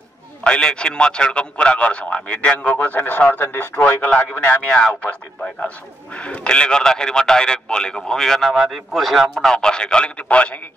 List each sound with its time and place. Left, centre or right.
0.4 s a man's voice: centre
6.1 s a man's voice: centre